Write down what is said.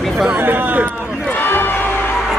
Be fine.